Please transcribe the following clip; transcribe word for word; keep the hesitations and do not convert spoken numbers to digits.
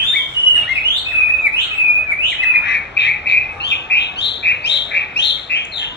(no speech)